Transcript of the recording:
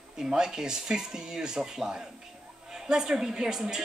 In my case, 50 years of lying. Lester B. Pearson.